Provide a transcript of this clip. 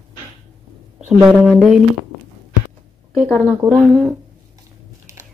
Sembarangan deh ini. Oke, karena kurang.